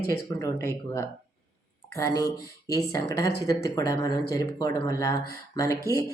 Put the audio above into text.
చేసుకుంటూ ఉంటాం ఎక్కువగా. కానీ ఈ సంకటహర చతుర్థి కూడా మనం జరుపుకోవడం వల్ల మనకి.